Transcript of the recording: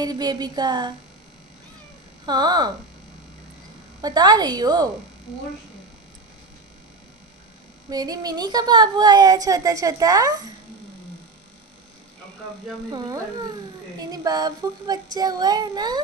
मेरी बेबी का। हाँ बता रही हो। मेरी मिनी का बाबू आया है छोटा छोटा। हाँ, मेरी बाबू का बच्चा हुआ है ना।